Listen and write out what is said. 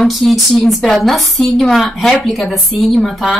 Um kit inspirado na Sigma, réplica da Sigma, tá?